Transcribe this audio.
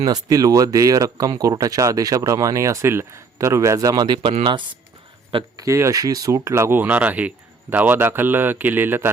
नसतील व देय रक्कम कोर्टाच्या आदेशाप्रमाणे असेल तर व्याजामध्ये 50% अशी सूट लागू होणार आहे. दावा दाखल केलेल्या.